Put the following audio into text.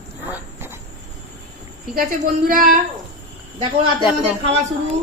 ঠিক আছে বন্ধুরা, দেখো রাতে আমাদের খাওয়া শুরু।